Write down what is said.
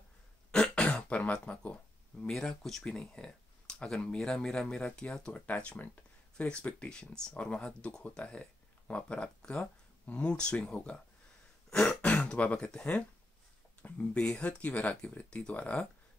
परमात्मा को। मेरा कुछ भी नहीं है। अगर मेरा मेरा मेरा किया तो अटैचमेंट, फिर एक्सपेक्टेशंस, और वहां दुख होता है, वहां पर आपका मूड स्विंग होगा। तो बाबा कहते हैं बेहद की वैराग्य वृत्ति द्वारा।